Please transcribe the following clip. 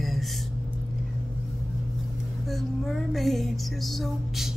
Yes. The mermaids are so cute.